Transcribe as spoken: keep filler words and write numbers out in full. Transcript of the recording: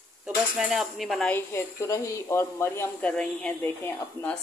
तो बस मैंने अपनी बनाई है तुरही और मरियम कर रही हैं देखें अपना।